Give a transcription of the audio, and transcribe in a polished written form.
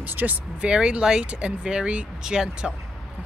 Just very light and very gentle.